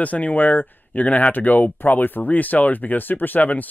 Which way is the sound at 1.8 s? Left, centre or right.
Left.